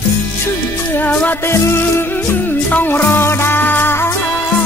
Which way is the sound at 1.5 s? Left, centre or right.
Left.